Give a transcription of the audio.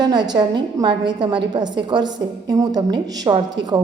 આચારની માગણી તમારી પાસે કરશે એ હું તમને શ્યોરથી કહું.